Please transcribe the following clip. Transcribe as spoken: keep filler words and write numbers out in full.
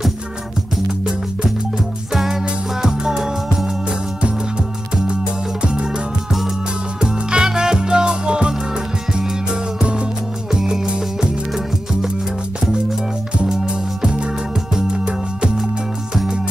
Zion is my home, and I don't want to leave it alone. Zion.